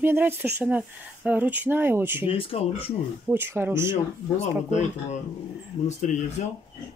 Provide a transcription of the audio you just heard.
Мне нравится, что она ручная очень. Я искал ручную. Очень хорошая. У меня была вот до этого в монастыре я взял.